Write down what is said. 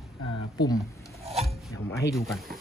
ปุ่ม เดี๋ยวผมเอาให้ดูก่อน